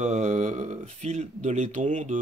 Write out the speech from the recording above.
Fil de laiton de